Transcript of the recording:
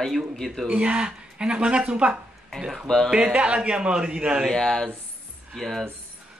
Kayu gitu. Iya, enak banget sumpah. Enak banget. Beda lagi sama originalnya. Yes.